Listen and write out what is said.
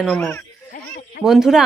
নমঃ। বন্ধুরা,